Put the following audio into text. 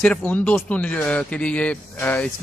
सिर्फ उन दोस्तों के लिए ये इसमें।